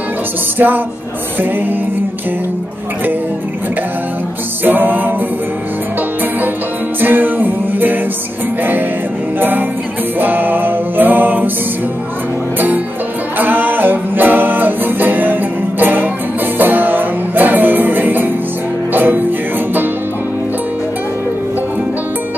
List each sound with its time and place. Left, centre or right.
0.6 s music: right
4.6 s music: right
7.0 s music: right
9.4 s music: right
12.5 s music: right